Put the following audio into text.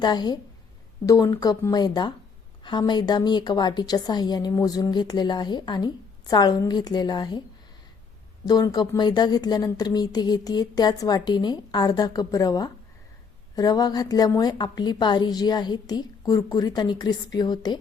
आहे 2 कप मैदा. हा मैदा मी एका वाटीच्या साहाय्याने मोजून घेतलेला आहे आणि चाळून घेतलेला आहे. 2 कप मैदा घेतल्यानंतर मी इथे घेते त्याच वाटीने अर्धा कप रवा. रवा घातल्यामुळे आपली पारी जी आहे ती कुरकुरीत आणि क्रिस्पी होते.